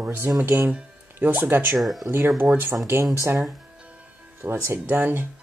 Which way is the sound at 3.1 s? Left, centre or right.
Right.